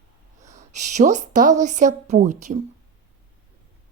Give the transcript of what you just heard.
Що сталося потім?